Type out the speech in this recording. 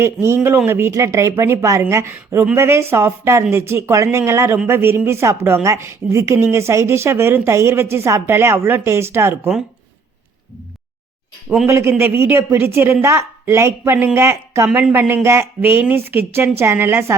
நீங்களும் உங்கள் வீட்டில் ட்ரை பண்ணி பாருங்கள். ரொம்பவே சாஃப்டாக இருந்துச்சு. குழந்தைங்கள்லாம் ரொம்ப விரும்பி சாப்பிடுவாங்க. இதுக்கு நீங்கள் சைடிஷ்ஷாக வெறும் தயிர் வச்சு சாப்பிட்டாலே அவ்வளோ டேஸ்ட்டாக இருக்கும். உங்களுக்கு இந்த வீடியோ பிடிச்சிருந்தா லைக் பண்ணுங்கள், கமெண்ட் பண்ணுங்கள். வேணிஸ் கிச்சன் சேனலை.